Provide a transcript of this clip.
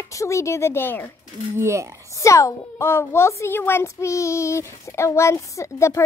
Actually do the dare. Yes. So, we'll see you once the